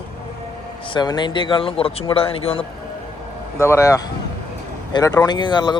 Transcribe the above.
790യെക്കാളിലും കുറച്ചും കൂടെ എനിക്ക് തോന്നുന്നു, എന്താ പറയുക, ഇലക്ട്രോണിക് കാറിലൊക്കെ.